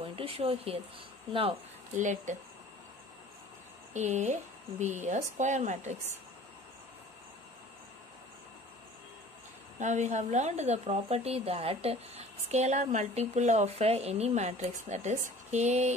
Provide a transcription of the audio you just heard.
Going to show here. Now let A be a square matrix. Now we have learned the property that scalar multiple of any matrix, that is K